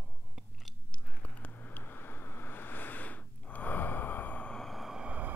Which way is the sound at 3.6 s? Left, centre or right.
Left.